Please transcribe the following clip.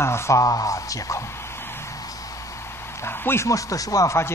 法皆空。啊，为什么说的是万法皆？